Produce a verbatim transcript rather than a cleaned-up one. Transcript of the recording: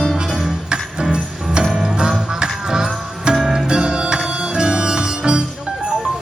(no speech)